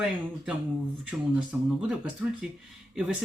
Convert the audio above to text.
Там, в чому у нас там воно буде, в каструльці, і висипаємо.